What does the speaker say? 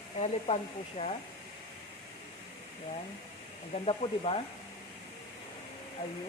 Elephant po siya. Yan. Ang ganda po, di ba? Ayun.